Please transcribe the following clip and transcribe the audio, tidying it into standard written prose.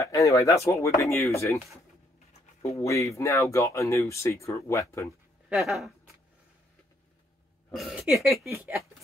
Anyway, that's what we've been using, but we've now got a new secret weapon. Yes.